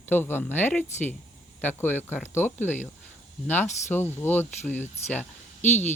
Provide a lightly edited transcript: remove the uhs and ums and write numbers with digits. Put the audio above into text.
То в Америці такою картоплею насолоджуються і.